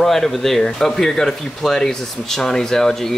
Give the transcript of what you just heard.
Right over there. Up here got a few platies and some Chinese algae.